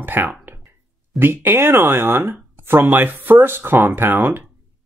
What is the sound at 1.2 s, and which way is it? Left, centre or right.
Speech, right.